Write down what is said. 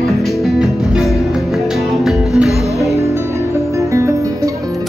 (no speech)